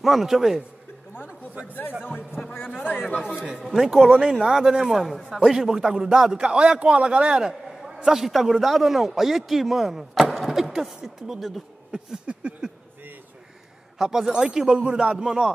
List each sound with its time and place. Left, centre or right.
0.0 s a man's voice: centre
2.0 s a man's voice: centre
2.5 s a man's voice: left
3.4 s a man's voice: centre
3.7 s a man's voice: centre
4.3 s a man's voice: centre
7.4 s a man's voice: centre
12.3 s a sound: right
13.9 s a man's voice: centre